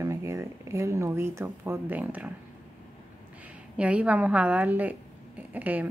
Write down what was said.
Me quede el nudito por dentro. Y ahí vamos a darle.